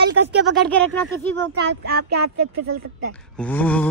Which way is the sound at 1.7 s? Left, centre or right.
Right.